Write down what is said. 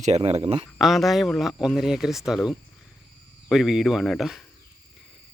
ചേർന്ന് കിടക്കുന്ന ആദായമുള്ള 1.5 ഏക്കർ സ്ഥലവും ഒരു വീടുമാണ് കേട്ടോ.